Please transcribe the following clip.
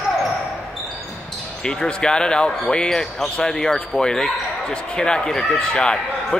Tedra's got it out way outside the arch, boy. They just cannot get a good shot.